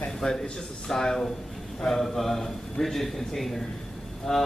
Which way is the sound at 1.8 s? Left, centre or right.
Centre.